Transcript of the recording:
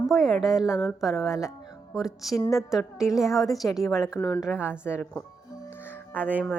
ரொம்ப இடம் இல்லைனாலும் பரவாயில்ல, ஒரு சின்ன தொட்டிலையாவது செடி வளர்க்கணுன்ற ஆசை இருக்கும். அதே மாதிரி.